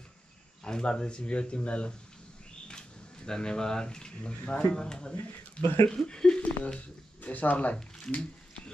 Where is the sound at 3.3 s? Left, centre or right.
Centre.